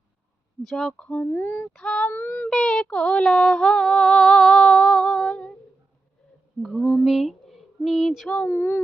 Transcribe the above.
যখন থামবে কোলাহল, ঘুমে নিঝুম।